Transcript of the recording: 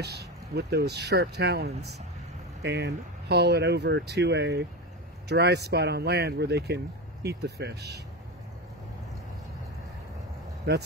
With those sharp talons and haul it over to a dry spot on land where they can eat the fish. That's